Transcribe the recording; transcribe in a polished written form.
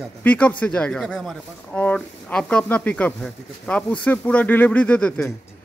Pickup से जाएगा। Pickup है हमारे पास। और आपका अपना पिकअप है, तो आप उससे पूरा डिलीवरी दे देते हैं।